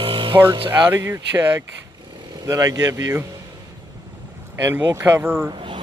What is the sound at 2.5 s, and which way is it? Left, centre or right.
Speech, right.